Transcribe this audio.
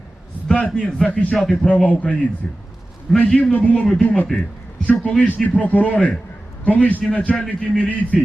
здатні захищати права українців. Наївно було би думати, що колишні прокурори, колишні начальники міліції.